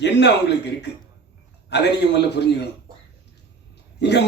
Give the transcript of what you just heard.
எண்ணம் அவங்களுக்கு இருக்குது. அதை நீங்கள் முதல்ல புரிஞ்சுக்கணும். இங்கே.